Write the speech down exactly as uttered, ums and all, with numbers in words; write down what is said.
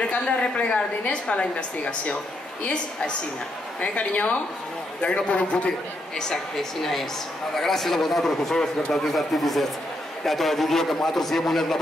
Perquè han de replegar diners per a la investigació. I és així, eh, carinyo? I ahí no podem fugir. Exacte, així és. Nada, gràcies a vosaltres, que sou els verdaders artífices. Ja t'ho dic jo que nosaltres siguem un eslabó.